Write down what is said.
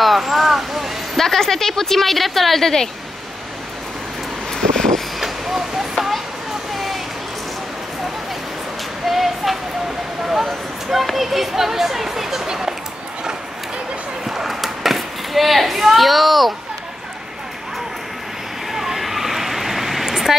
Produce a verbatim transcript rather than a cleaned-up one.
Dacă stăteai puțin mai drept, ăla-l dădeai. Yo! Stai.